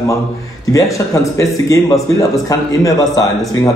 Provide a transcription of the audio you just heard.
Machen. Die Werkstatt kann das Beste geben, was will, aber es kann immer was sein. Deswegen hat